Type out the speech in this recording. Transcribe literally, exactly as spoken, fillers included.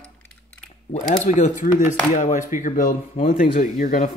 As we go through this D I Y speaker build, one of the things that you're gonna